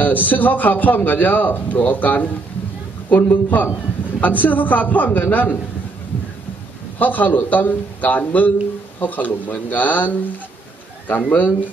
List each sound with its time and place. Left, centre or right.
0.0 s a man's voice: left
7.0 s a man's voice: left